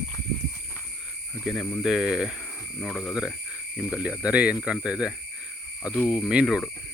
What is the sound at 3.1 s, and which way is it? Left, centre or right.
Cricket, centre.